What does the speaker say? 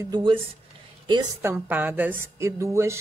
Duas estampadas e duas